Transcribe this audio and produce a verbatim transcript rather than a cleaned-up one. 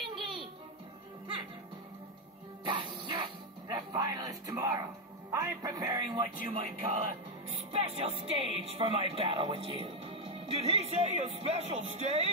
The final is tomorrow. I'm preparing what you might call a special stage for my battle with you. Did he say a special stage?